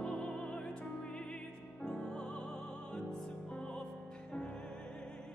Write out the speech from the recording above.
Heart with buds of pain.